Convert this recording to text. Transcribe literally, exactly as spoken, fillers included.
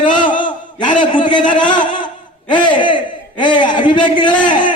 ಯಾರೇ ಗುತ್ತಿಗೆದಾರ? ಏ ಏ ಅವಿವೇಕಿಗಳೇ.